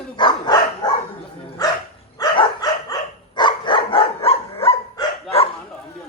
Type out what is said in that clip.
(no speech)